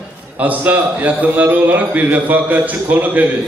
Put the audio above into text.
Hasta yakınları olarak bir refakatçi konuk evi.